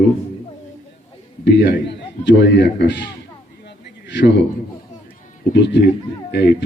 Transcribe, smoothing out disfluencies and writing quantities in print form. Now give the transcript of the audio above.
বিআই জয় আকাশ সহ উপস্থিত এই।